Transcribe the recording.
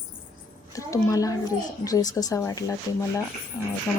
तर तुम्हाला हा ड्रेस कसा वाटला ते मला.